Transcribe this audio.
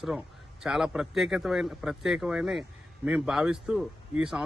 చాలా ప్రత్యేకమైన మేము భావిస్తూ ఈ సంవత్సరం.